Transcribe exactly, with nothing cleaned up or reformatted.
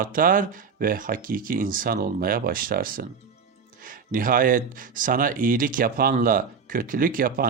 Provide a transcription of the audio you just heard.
Artar ve hakiki insan olmaya başlarsın. Nihayet sana iyilik yapanla kötülük yapan